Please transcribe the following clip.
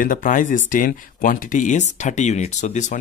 Then the price is 10, quantity is 30 units. So this one